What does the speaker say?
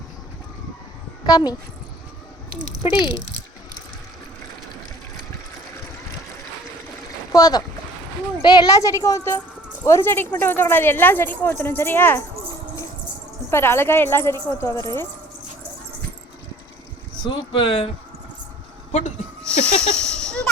காமி இப்படி போதும். இப்போ எல்லா செடிக்கும் ஊற்று. ஒரு செடிக்கு மட்டும் ஊற்றக்கூடாது, எல்லா செடிக்கும் ஊற்றணும், சரியா? இப்போ அழகாக எல்லா செடிக்கும் ஊற்றுவாரு. சூப்பர் போட்டு.